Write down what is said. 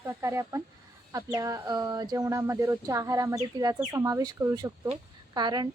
प्रकारे आपण आपल्या जेवणामध्ये, रोजच्या आहारामध्ये तिळाचा समावेश करू शकतो, कारण.